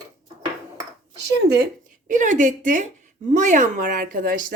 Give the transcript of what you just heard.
Şimdi bir adet de mayam var arkadaşlar.